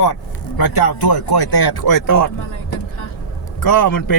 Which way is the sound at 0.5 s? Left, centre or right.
Left.